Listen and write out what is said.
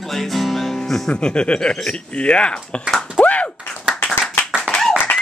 Placements. Yeah. Woo!